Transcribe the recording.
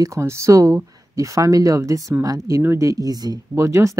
Console the family of this man, e no dey easy. But just.